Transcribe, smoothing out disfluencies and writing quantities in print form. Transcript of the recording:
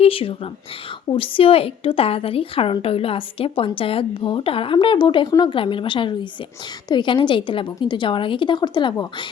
শুরু করলাম। উঠছিও একটু তাড়াতাড়ি, কারণটা হইলো আজকে পঞ্চায়েত ভোট, আর আমরা ভোট এখনও গ্রামের বাসায় রয়েছে, তো এখানে যাইতে লাগবো। কিন্তু যাওয়ার আগে কিতা করতে লাগবো?